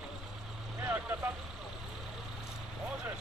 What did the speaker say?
Nie, jak ta tam... Możesz.